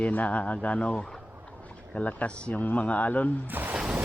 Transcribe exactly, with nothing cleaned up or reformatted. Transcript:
Hindi na gano kalakas yung mga alon.